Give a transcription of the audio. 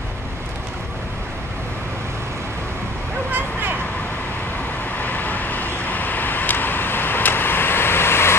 Who was that?